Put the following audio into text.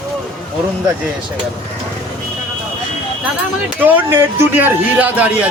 অরুণদা যে এসে গেল। তোর নেট দুনিয়ার হীরা দাঁড়িয়ে।